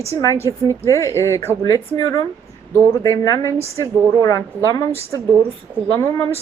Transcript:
İçin ben kesinlikle kabul etmiyorum. Doğru demlenmemiştir, doğru oran kullanmamıştır, doğru su kullanılmamıştır.